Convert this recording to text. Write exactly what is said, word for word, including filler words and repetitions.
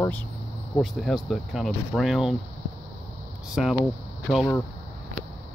Of course, it has the kind of the brown saddle color.